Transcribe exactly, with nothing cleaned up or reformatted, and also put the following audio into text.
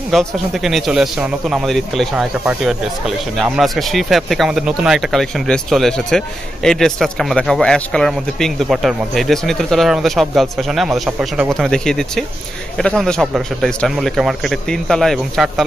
Girls fashion থেকে নিয়ে চলে আসছে আমরা নতুন আমাদের ঈদ কালেকশন, আরেকটা party wear dress collection. আমরা আজকে শ্রী ফ্যাব থেকে আমাদের নতুন আরেকটা কালেকশন ড্রেস চলে এসেছে। এই ড্রেসটা আজকে আমরা দেখাবো অ্যাশ কালারের মধ্যে, পিঙ্ক দুপাট্টার মধ্যে। এই ড্রেসটা নিতে চলে আসে আমাদের সব গার্লস ফ্যাশনে। আমাদের সব কালেকশনটা প্রথমে দেখিয়ে দিচ্ছি। এটা হচ্ছে আমাদের সব লোকেশনটা ইস্টার্ন মল্লিকা মার্কেটের তিনতলা এবং চারতলা।